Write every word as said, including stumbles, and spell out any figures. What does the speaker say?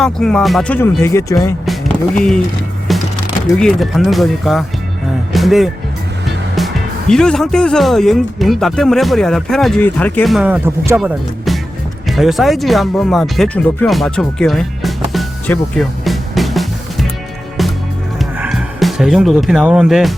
만큼만 맞춰주면 되겠죠. 예, 여기 여기 이제 받는 거니까. 예, 근데 이런 상태에서 영- 영- 납땜을 해버려야 더 편하지, 다르게 하면 더 복잡하다는 얘기. 자, 이 사이즈 한 번만 대충 높이만 맞춰 볼게요. 재볼게요. 자, 이 정도 높이 나오는데.